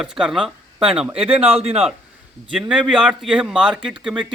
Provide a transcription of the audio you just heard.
کرنا پینا وا۔ ایہدے نال دی نال جنے وی آڑھتی ایہہ مارکیٹ کمیٹی۔